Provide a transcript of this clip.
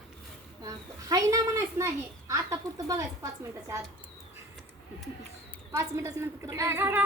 हाय ना म्हणायचं नाही, आता पुरतं बघायचं 5 मिनिटाच्या आत. 5 मिनिटाच्या नंतर तुला काय.